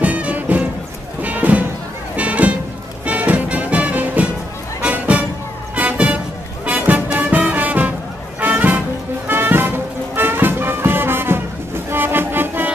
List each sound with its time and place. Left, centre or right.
0.0 s music: centre